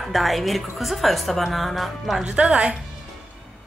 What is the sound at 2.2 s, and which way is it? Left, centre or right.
Speech, right.